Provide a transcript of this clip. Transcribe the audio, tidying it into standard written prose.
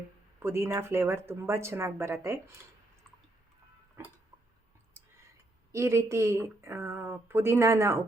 ಪುದೀನ ಫ್ಲೇವರ್ ತುಂಬ ಚೆನ್ನಾಗಿ ಬರುತ್ತೆ. ಈ ರೀತಿ ಪುದೀನಾನ.